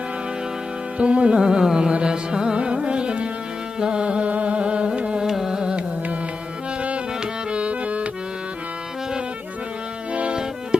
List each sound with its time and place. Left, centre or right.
0.9 s carnatic music: right
3.8 s music: centre
7.5 s accordion: right
10.7 s music: centre